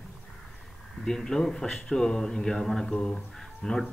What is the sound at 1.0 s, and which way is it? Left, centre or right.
Speech, centre.